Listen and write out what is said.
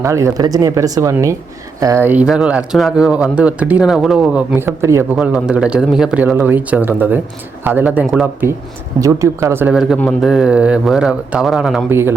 ஆனால் இதை பிரச்சனையை பெருசு பண்ணி இவர்கள் அர்ச்சுனாவுக்கு வந்து திடீரென அவ்வளோ மிகப்பெரிய புகழ் வந்து கிடைச்சது, மிகப்பெரிய அளவில் ரீச் வந்துருந்தது. அது எல்லாத்தையும் குழப்பி யூடியூப்கார சில பேருக்கும் வந்து வேறு தவறான நம்பிக்கைகள்.